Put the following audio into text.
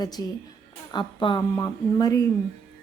தங்கச்சி, அப்பா, அம்மா இந்த மாதிரி.